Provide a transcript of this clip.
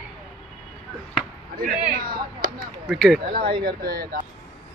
Wicket.